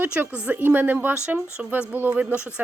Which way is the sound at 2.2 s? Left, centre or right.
Right.